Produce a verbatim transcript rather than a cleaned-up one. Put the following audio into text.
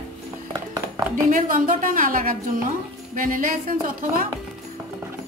ডিমের গন্ধটা না লাগার জন্য ভ্যানিলা এসেন্স অথবা